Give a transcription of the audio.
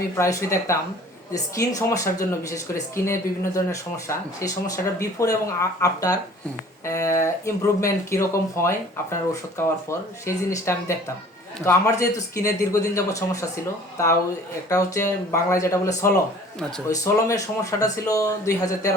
প্রায়শই দেখতাম যে স্কিন সমস্যার জন্য, বিশেষ করে স্কিনে বিভিন্ন ধরনের সমস্যা, সেই সমস্যাটা বিফোর এবং আফটার ইমপ্রুভমেন্ট কীরকম হয় আপনার ওষুধ খাওয়ার পর, সেই জিনিসটা আমি দেখতাম। তো আমার যেহেতু স্কিনে দীর্ঘদিন যাবত সমস্যা ছিল, তাও একটা হচ্ছে বাংলায় যেটা বলে সলম, ওই সলমের সমস্যাটা ছিল 2013।